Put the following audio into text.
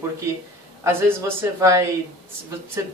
Porque às vezes você